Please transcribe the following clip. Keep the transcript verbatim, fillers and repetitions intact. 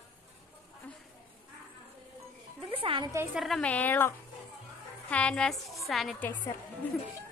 ഇതൊക്കെ സാനിറ്റൈസറിന്റെ മേളം, hand wash sanitiser.